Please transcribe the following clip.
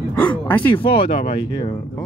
I see Florida right here.